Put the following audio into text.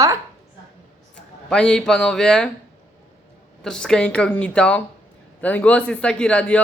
Panie i panowie, troszeczkę incognito. Ten głos jest taki radiowy.